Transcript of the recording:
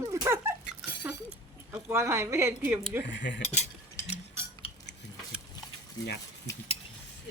เอาปอนให้ไม่เห็นคลิปอยู่ ยัก